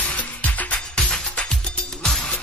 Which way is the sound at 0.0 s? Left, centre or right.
Left.